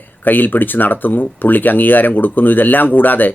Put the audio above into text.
കയ്യിൽ പിടിച്ച് നടത്തുന്നു, പുള്ളിക്ക് അംഗീകാരം കൊടുക്കുന്നു. ഇതെല്ലാം കൂടാതെ